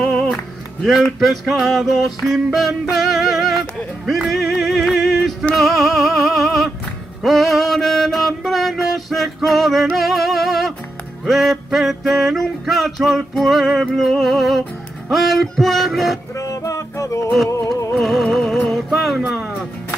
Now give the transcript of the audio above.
Y el pescado sin vender, ministra, con el hambre no se jode, no. Respeten un cacho al pueblo trabajador. Palma.